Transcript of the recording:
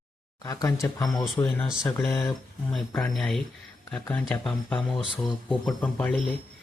काकांच्या फार्म हाऊसवर आहे ना सगळ्या प्राणी आहे. काकांच्या फार्म हाऊसवर पोपट पण पाळलेले.